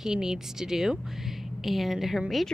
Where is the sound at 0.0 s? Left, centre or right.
Centre.